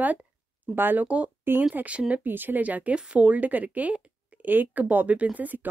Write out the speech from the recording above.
बाद बालों को 3 सेक्शन में पीछे ले जाके फोल्ड करके एक बॉबी पिन से सिक्योर।